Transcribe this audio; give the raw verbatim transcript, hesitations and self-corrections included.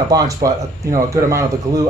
A bunch, but you know, a good amount of the glue.